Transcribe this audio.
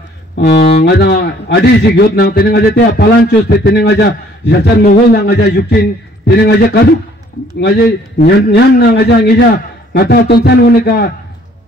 ང་ཞ་ཨ་ཌེ་ཞིག་ཡོད་ནང་ཏེ་ནེ་ང་ཞ་ཏེ་པ་ལན་ཅོས་ཏེ་ཏེ་ནེ་ང་ཞ་ཞལ་ཆད་མོ་གོལ་ལ་ང་ཞ་བཞུགས་ཅེན། ཏེ་ནེ་ང་ཞ་ཀ་ཟུག་ང་ཞ་ཉན་ན་ང་ཞ་ཉེ་ཞ་ང་ཏང་དོན་ཚན་འོ་ནེ་ཀ་